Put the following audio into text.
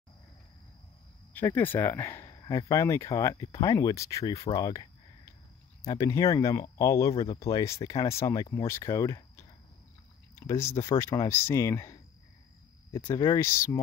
Check this out. I finally caught a Pinewoods tree frog. I've been hearing them all over the place. They kind of sound like Morse code, but this is the first one I've seen. It's a very